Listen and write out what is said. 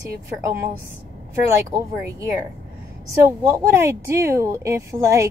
YouTube for like over a year. So what would I do if